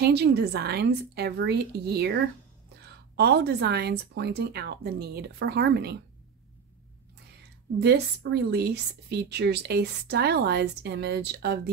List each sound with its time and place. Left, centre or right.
0.0 s a woman's voice: right
7.8 s a woman's voice: right